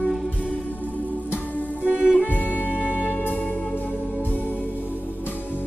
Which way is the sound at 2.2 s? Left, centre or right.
Left.